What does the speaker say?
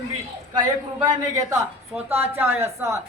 का एक रुपया नाही घेता स्वतःच्या असा.